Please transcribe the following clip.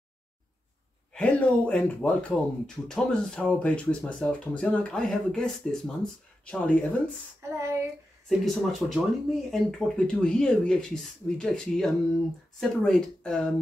Hello and welcome to Thomas's Tarot Page with myself, Thomas Janak. I have a guest this month, Charlie Evans. Hello. Thank you so much for joining me. And what we do here, we actually separate